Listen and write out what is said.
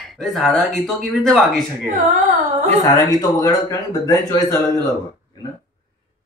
હવે સારા ગીતો કેવી રીતે વાગી શકે? એ સારા ગીતો વગાડો, કારણ કે બધાની ચોઈસ અલગ અલગ હોય.